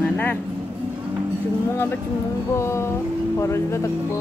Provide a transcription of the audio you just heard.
Na. Chimongaba chimongbo, khorosba dakbo.